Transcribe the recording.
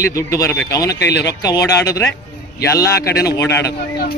ದುಡ್ಡು ಬರಬೇಕು, ಅವನ ಕೈಲಿ ರೊಕ್ಕ ಓಡಾಡಿದ್ರೆ ಎಲ್ಲ ಕಡೆನೂ ಓಡಾಡೋದು.